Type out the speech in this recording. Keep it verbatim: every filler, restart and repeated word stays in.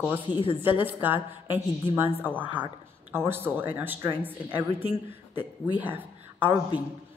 Because He is a zealous God and He demands our heart, our soul, and our strength and everything that we have, our being.